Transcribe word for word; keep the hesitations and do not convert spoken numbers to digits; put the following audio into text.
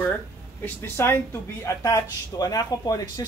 Is designed to be attached to an aquaponics system.